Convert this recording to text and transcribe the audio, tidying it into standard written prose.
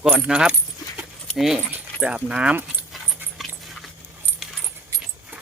ก่อนนะครับ นี่ไปอาบน้ำ